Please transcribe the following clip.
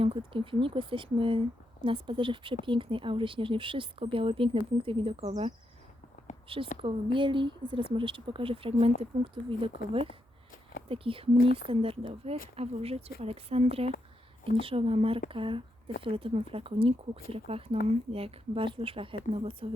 Krótkim filmiku jesteśmy na spacerze w przepięknej aurze śnieżnej. Wszystko białe, piękne punkty widokowe. Wszystko w bieli. I zaraz może jeszcze pokażę fragmenty punktów widokowych, takich mniej standardowych. A w użyciu Aleksandra, niszowa marka w fioletowym flakoniku, które pachną jak bardzo szlachetny owocowy.